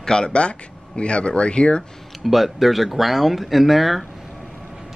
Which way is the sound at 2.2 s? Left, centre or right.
Centre.